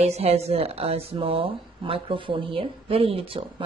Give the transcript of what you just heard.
It has a small microphone here, very little.